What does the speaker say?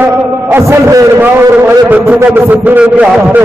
असल रहनुमा और हमारे बच्चों का मुस्तकबिल उनके हाथ में।